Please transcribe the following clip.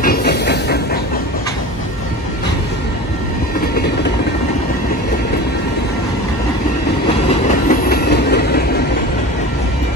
(no speech)